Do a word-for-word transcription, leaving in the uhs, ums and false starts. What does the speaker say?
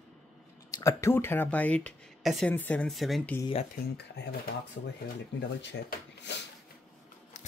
A two terabyte S N seven seventy. I think I have a box over here. Let me double check.